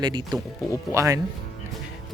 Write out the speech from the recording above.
Ditong upo-upuan.